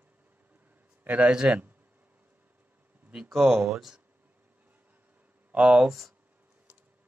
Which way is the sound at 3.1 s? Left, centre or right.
Centre.